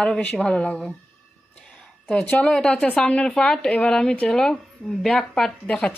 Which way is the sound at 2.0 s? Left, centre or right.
Left.